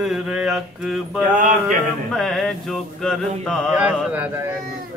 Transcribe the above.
अकबर मैं जो करता।